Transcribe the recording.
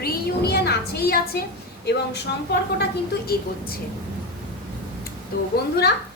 Reunion আছেই আছে এবং সম্পর্কটা কিন্তু এগোচ্ছে। তো বন্ধুরা,